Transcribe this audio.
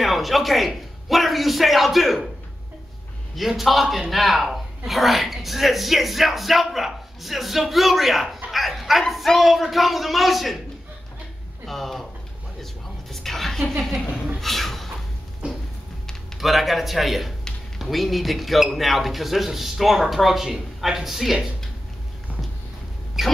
Challenge. Okay, whatever you say, I'll do. You're talking now. All right. Zelbra. Zelbria. I'm so overcome with emotion. What is wrong with this guy? But I gotta tell you, we need to go now because there's a storm approaching. I can see it. Come